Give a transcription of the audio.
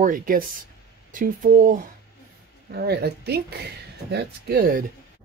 It gets too full. All right, I think that's good.